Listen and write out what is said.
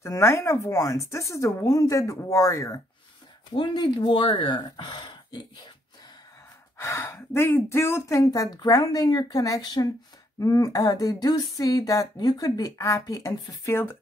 The Nine of Wands. This is the Wounded Warrior. Wounded Warrior. They do think that grounding your connection, they do see that you could be happy and fulfilled.